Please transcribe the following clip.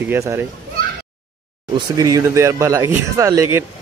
गया सारे। उस गरीब ने तो यार भला किया था, लेकिन।